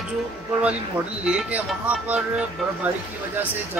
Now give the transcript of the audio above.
जो ऊपर वाली मॉडल लेक है वहाँ पर बर्फबारी की वजह से।